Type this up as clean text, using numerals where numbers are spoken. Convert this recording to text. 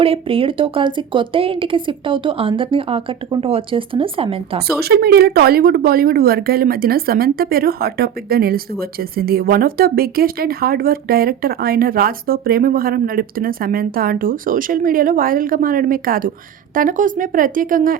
ఇప్పుడే ప్రియుడితో కలిసి కొత్త ఇంటికి షిఫ్ట్ అవుతూ అందరినీ ఆకట్టుకుంటూ వచ్చేస్తున్న సమంత. సోషల్ మీడియాలో టాలీవుడ్, బాలీవుడ్ వర్గాల మధ్యన సమంత పేరు హాట్ టాపిక్ గా నిలుస్తూ వచ్చేసింది. One of the biggest and hard work director ఆయన రాజ్తో ప్రేమ వ్యవహారం నడుపుతున్న సమంత అంటూ సోషల్ మీడియాలో వైరల్ గా మారడమే కాదు, తన కోసమే ప్రత్యేకంగా